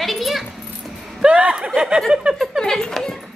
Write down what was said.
Ready, Mia? Ready, Mia?